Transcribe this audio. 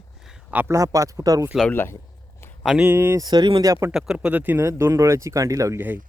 आपला हा 5 फुटावर ऊस लावलेला आहे आणि सरीमध्ये आपण टक्कर पद्धतीनं दोन डोळ्याची कांडी लावली आहे.